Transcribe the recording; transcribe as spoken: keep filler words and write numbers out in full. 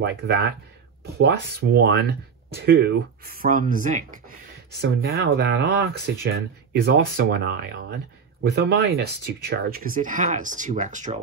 Like that, plus one, two from zinc. So now that oxygen is also an ion with a minus two charge because it has two extra.